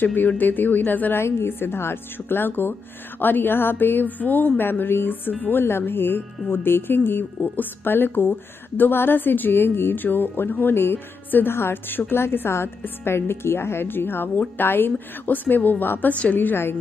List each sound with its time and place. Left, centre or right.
0.0 s speech: left
1.5 s speech: left
5.3 s speech: left
5.6 s speech: left